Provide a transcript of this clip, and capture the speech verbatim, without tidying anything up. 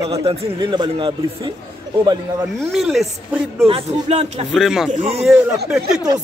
Tantine Linda, balingaka Brifi, oyo balingaka mille esprit dozo. Vraiment. Ye la petite.